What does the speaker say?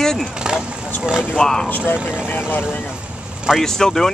Kidding. Yep, that's what I do. Wow. Pinstriping and hand lettering. And Are you still doing